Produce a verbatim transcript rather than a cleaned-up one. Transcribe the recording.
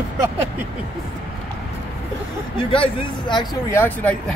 Surprise! You guys, this is actual reaction. I.